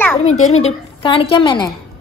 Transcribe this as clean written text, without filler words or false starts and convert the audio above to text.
ഒരു മിനിറ്റ്, ഒരു മിനിറ്റ്, കാണിക്കാൻ മേനെ.